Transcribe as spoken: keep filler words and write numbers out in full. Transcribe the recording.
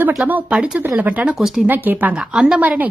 அது மட்டும் இல்லாம படிச்சது ரெலவெண்டான கொஸ்டின் தான் கேட்பாங்க. அந்த மாதிரியான.